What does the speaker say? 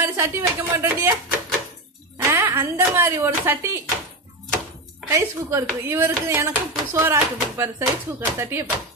மாதிரி சட்டி வைக்க மாட்டோண்டியே. அந்த மாதிரி ஒரு சட்டி ரைஸ் குக்கருக்கு இவருக்கு எனக்கும் சோறாக்குறதுக்கு பாரு. ரைஸ் குக்கர் சட்டியை பாரு.